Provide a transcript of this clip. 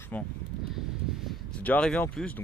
Franchement. C'est déjà arrivé en plus, donc.